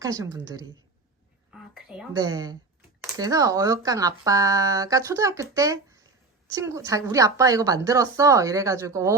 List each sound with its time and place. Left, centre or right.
0.0 s speech: centre
2.1 s speech: centre